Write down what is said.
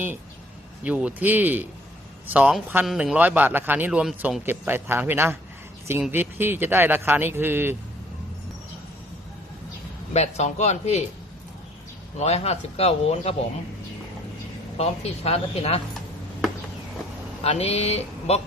อยู่ที่ 2,100 บาท ราคานี้รวมส่งเก็บปลายทางพี่นะ สิ่งที่พี่จะได้ราคานี้คือ แบต2ก้อนพี่ 159 โวลต์ครับผม พร้อมที่ชาร์จนะพี่นะ อันนี้บล็อก